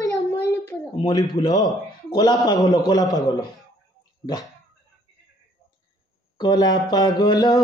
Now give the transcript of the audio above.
ମଲ୍ଲି ଫୁଲ। ମଲ୍ଲି ଫୁଲ। କଲା ପାଗଲ, କଲା ପାଗଲ ଗା। କଲା ପାଗଲ।